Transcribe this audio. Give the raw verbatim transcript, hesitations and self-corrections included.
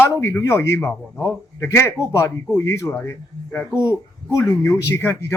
အားလုံးဒီလွတ်မြောက်ရေးမှာပေါ့နော်တကယ်ကိုပါတီကိုရေးဆိုတာတဲ့ကိုကိုလူမျိုးအခြေခံတည်